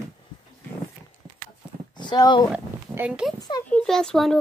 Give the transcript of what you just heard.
So, in case if you just wonder.